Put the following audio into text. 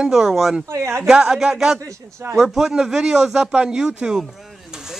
Indoor one. Oh yeah, I got fish inside. We're putting the videos up on YouTube.